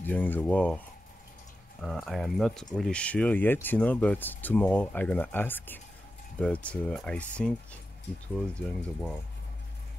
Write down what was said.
During the war. I am not really sure yet, but tomorrow I'm gonna ask. But I think it was during the war.